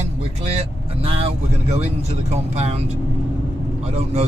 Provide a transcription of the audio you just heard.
We're clear, and now we're going to go into the compound. I don't know.